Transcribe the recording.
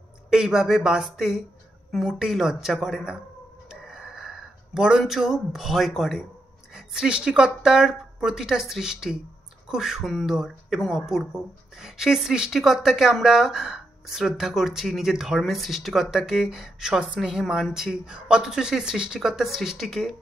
এইভাবে বাঁচতে মোটেই লজ্জা করে না, বরঞ্চ ভয় করে। সৃষ্টিকর্তার প্রতিটা সৃষ্টি খুব সুন্দর এবং অপূর্ব। সেই সৃষ্টিকর্তাকে আমরা শ্রদ্ধা করছি, নিজের ধর্মের সৃষ্টিকর্তাকে সস্নেহে মানছি, অথচ সেই সৃষ্টিকর্তার সৃষ্টিকে।